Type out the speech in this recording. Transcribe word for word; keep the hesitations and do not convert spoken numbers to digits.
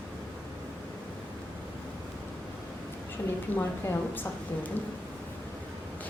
Şöyle ipimi arkaya alıp saklıyorum.